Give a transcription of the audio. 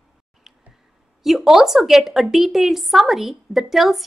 You also get a detailed summary that tells